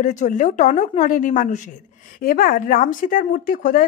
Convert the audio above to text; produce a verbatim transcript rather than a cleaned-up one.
করে চললেও টনক নড়েনি মানুষের। এবার রাম সীতার মূর্তি খোদাই।